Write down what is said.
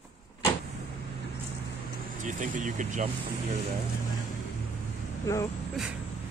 Do you think that you could jump from here to there? No.